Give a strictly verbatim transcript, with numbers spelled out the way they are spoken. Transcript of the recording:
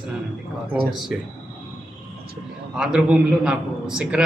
చేస్తున్నానండి. ఓకే. ఆంధ్రభూమిలో నాకు శిఖర.